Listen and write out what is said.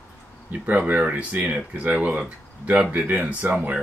You've probably already seen it because I will have dubbed it in somewhere.